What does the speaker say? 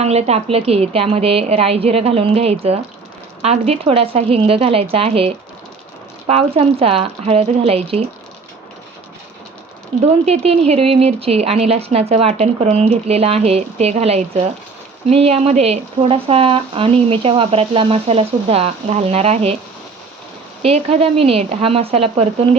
चांगलं तापलं की त्यामध्ये राई जिरं घालून घ्यायचं. अगदी थोडासा हिंग घालायचा आहे. पाव चमचा हळद घालायची. 2 ते 3 हिरवी मिरची आणि लसणाचं वाटण करून घेतलेलं आहे ते घालायचं. मी यामध्ये थोडासा नेहमीच्या वापरातला मसालासुद्धा घालणार आहे. एखादा मिनिट हा मसाला परतून.